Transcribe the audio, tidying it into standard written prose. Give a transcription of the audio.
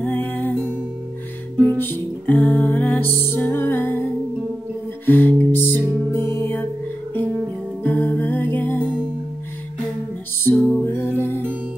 I am reaching out, I surrender. Come sweep me up in your love again, and my soul will then.